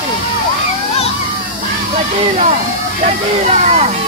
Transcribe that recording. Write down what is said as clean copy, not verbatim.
Tranquila, tranquila.